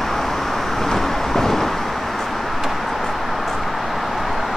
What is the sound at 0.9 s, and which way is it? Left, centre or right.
Vehicle, centre.